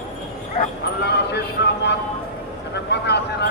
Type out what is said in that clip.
আল্লাহর অশেষ রহমত। একটা কথা আছে।